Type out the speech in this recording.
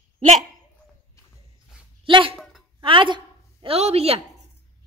ले ले आजा ओ बिलिया।